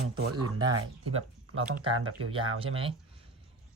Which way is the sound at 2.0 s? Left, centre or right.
Right.